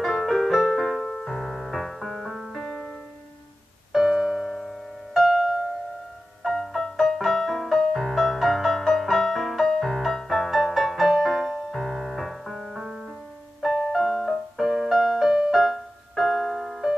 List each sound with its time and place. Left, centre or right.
0.0 s music: centre
2.5 s music: centre
3.9 s music: centre
12.5 s music: centre
15.0 s music: centre
15.2 s music: centre
15.5 s music: centre